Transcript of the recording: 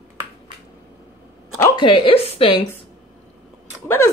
Okay, it stinks, but it's